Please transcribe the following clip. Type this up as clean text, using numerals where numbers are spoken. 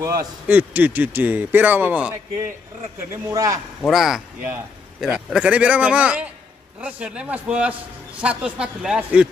Bos. Idi. Piro, Mama? Regane murah. Murah. Ya. Pira? Regane pira, Mama? Regane Mas Bos 114.